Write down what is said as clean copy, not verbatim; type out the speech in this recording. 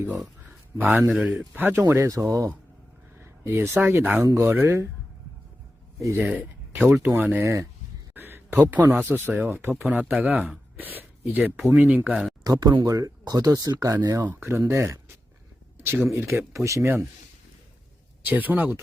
이거 마늘을 파종을 해서 이게 싹이 나은 거를 이제 겨울 동안에 덮어 놨었어요. 덮어 놨다가 이제 봄이니까 덮어 놓은 걸 걷었을 거 아니에요. 그런데 지금 이렇게 보시면 제 손하고